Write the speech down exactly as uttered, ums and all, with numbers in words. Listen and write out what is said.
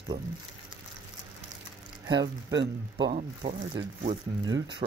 Them have been bombarded with neutrons.